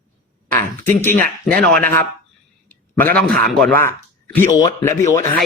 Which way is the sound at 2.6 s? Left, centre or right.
Centre.